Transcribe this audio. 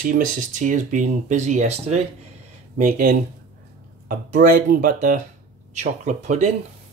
See, Mrs. T has been busy yesterday making a bread and butter chocolate pudding.